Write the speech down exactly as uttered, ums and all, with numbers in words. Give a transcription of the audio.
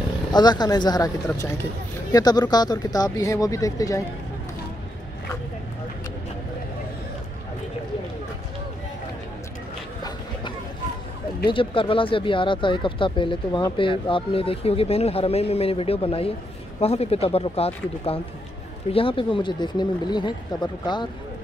अज़ा खाना ज़हरा की तरफ जाएंगे। ये तबरुकात और किताब भी हैं, वो भी देखते जाएँ। मैं जब करबला से अभी आ रहा था एक हफ़्ता पहले, तो वहाँ पे आपने देखी होगी बैनुल हरमैन में मैंने वीडियो बनाई है, वहाँ पे भी तबर्रुकात की दुकान थी। तो यहाँ पे भी मुझे देखने में मिली हैं तबर्रुकात।